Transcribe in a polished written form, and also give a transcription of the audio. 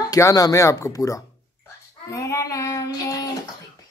क्या नाम है आपका पूरा? मेरा नाम है।